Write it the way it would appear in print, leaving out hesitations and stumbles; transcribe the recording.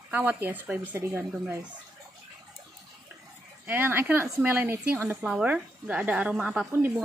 kawat ya supaya bisa digantung, guys. And I cannot smell anything on the flower. Nggak ada aroma apapun di bunga.